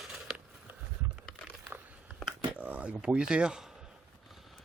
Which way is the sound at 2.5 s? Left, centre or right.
Right.